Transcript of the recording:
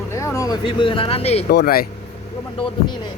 แล้วน้องไปฝีมือขนาดนั้นดิ โดนอะไร แล้วมันโดนตัวนี้เลย